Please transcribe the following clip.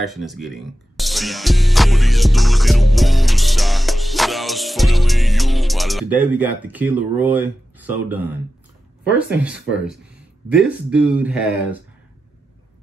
Is getting. Today we got the Kid Laroi, So Done. First things first, this dude has